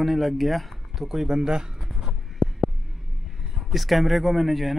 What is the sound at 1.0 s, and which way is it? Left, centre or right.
Speech, centre.